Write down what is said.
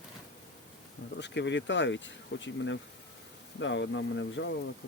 Трошки вилітають, хочуть мене. Да, одна мене вжалила.